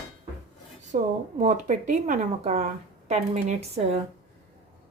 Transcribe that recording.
So మూత పెట్టి మనం ఒక 10 మినిట్స్.